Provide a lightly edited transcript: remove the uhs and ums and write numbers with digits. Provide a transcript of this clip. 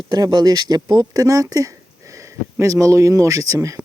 Треба лишнє пообтинати. Ми з малою ножицями.